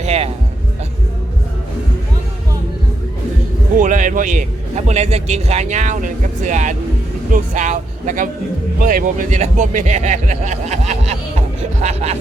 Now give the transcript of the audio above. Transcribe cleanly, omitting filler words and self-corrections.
แท้ พูดแล้วเป็นพ่อเอก ถ้าเมื่อไรจะกินขายาวเนี่ยกับเสื้อลูกสาว แล้วก็เป้ยผมเลยสินะพ่อแม่